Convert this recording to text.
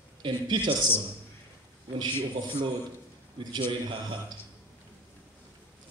And Peterson when she overflowed with joy in her heart.